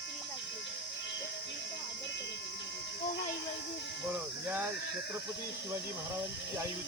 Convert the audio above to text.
स्त्री नसते, ते स्त्रीचा आदर करत. बरं, या छत्रपती शिवाजी महाराजांची जी आई होती.